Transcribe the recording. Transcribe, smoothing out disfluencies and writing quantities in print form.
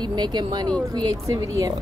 Making money, creativity and